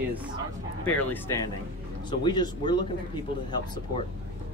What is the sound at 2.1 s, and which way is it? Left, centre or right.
Speech, centre.